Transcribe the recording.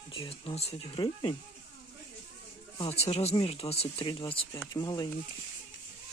19 гривень? А, це розмір 23-25, маленький.